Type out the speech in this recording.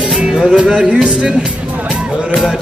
What about Houston? What about